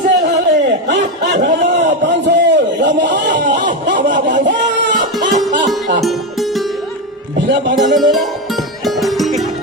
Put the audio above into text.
Rama Bansod, Rama Rama Bansod. बिना बानाने मेला।